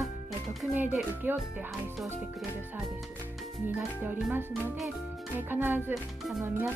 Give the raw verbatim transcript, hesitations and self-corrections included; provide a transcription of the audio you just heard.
えー、匿名で請け負って配送してくれるサービスになっておりますので、えー、必ずあの皆